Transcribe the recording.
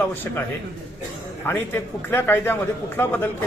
आवश्यक आहे आणि ते कुठल्या कायद्यामध्ये कुठला बदल केला.